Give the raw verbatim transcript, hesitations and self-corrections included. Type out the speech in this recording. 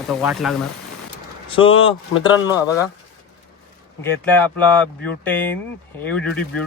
आता वाट लागणार. सो मित्रांनो, हा बघा, घेतलाय आपला butane heavy duty.